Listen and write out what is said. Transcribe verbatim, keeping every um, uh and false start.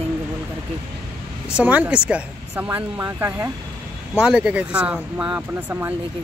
देंगे बोल करके। सामान किसका है? सामान माँ का है। माँ लेके गई थी सामान? हाँ, माँ अपना सामान लेके।